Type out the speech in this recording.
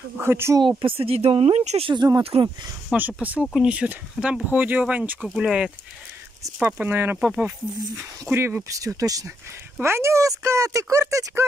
Хочу посадить дома. Ну ничего, сейчас дома откроем. Маша посылку несет. А там, походу, Ванечка гуляет. С папой, наверное. Папа курей выпустил точно. Ванюшка, ты курточку